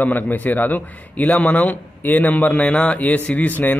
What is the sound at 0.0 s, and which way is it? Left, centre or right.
A man's voice, left.